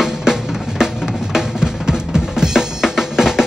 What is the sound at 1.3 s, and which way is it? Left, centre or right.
Drum, centre.